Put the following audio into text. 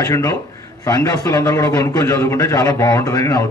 రాసిండో సంఘస్థులందరూ కూడా కొనుక్కొని చదువుకుంటే చాలా బాగుంటుందని నా.